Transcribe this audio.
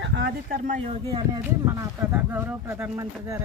ఆదికర్మ యోగి అనేది మన గౌరవ ప్రధానమంత్రి గారు.